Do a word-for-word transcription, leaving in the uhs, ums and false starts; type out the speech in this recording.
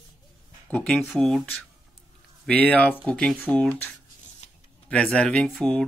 Cooking food, way of cooking food, preserving food.